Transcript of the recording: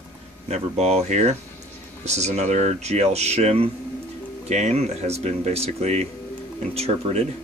Neverball here. This is another GL Shim game that has been basically interpreted.